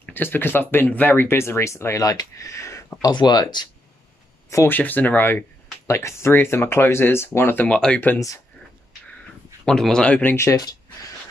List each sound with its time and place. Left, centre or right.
0.1 s speech: left
2.0 s speech: left
3.0 s speech: left
4.6 s speech: left
5.9 s speech: left
7.6 s speech: centre
9.7 s speech: centre